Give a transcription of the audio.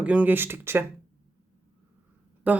Gün geçtikçe. Daha